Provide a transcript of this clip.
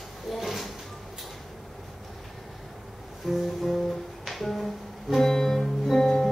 Yeah.